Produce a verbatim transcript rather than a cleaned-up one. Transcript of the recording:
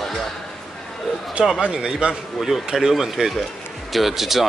对吧？呃，正儿八经的，一般我就开溜问推一推。就就这样。